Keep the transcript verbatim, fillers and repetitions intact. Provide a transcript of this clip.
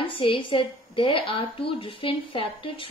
Says that there are two different factor